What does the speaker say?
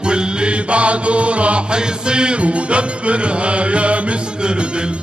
واللي بعده راح يصير، ودبرها يا مستر دل.